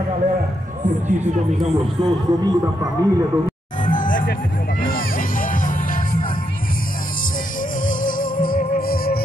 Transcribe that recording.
Galera curtir esse domingão gostoso, domingo da família, domingo.